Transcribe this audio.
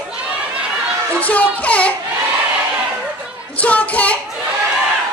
Nkyuke? Nkyuke?